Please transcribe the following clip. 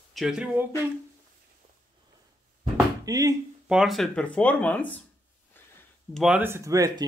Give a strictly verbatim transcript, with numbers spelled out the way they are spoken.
četiri volti i Parkside Performance dvadeset W.